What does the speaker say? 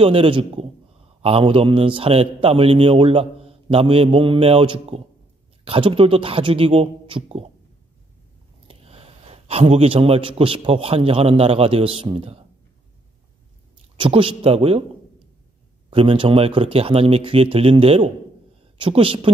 뛰어내려 죽고 아무도 없는 산에 땀 흘리며 올라 나무에 목매어 죽고 가족들도 다 죽이고 죽고 한국이 정말 죽고 싶어 환장하는 나라가 되었습니다. 죽고 싶다고요? 그러면 정말 그렇게 하나님의 귀에 들린 대로 죽고 싶은